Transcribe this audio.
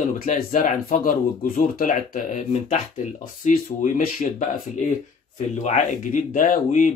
وبتلاقي الزرع انفجر والجذور طلعت من تحت القصيص ومشيت بقى في الايه، في الوعاء الجديد ده.